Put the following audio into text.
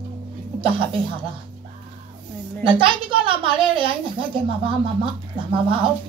Taha pē hala. Na taimi ko ē naʻa ma lele ai, naʻe ʻikai ke ma vāmamaʻo, naʻa ma vāofi.